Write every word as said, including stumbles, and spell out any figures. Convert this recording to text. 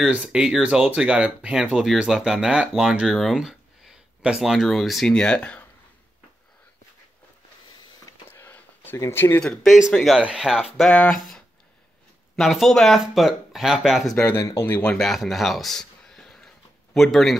Here's eight years old, so you got a handful of years left on that. Laundry room. Best laundry room we've seen yet. So you continue through the basement, you got a half bath. Not a full bath, but half bath is better than only one bath in the house. Wood burning.